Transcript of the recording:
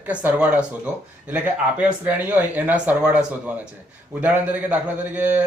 કે સરવાળા શોધો, એટલે કે આપેલ શ્રેણી હોય એના સરવાળા શોધવાના છે. ઉદાહરણ તરીકે, દાખલા તરીકે.